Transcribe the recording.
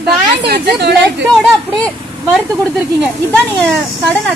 Bandage பிளட்டோட அப்படியே வறுத்து கொடுத்துருக்கீங்க. இதான் நீங்க கடை.